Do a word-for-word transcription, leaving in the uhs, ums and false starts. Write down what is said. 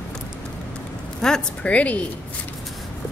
That's pretty.